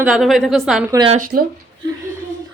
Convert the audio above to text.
দাদাভাই দেখো স্নান করে আসলো।